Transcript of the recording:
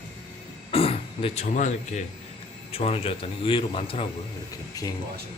근데 저만 이렇게 좋아하는 줄 알았더니 의외로 많더라고요. 이렇게 비행.